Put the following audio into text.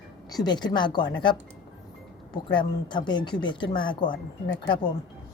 Cubase ขึ้นมาก่อนนะครับ โปรแกรมทำเพลง Cubase ขึ้นมาก่อนนะครับผม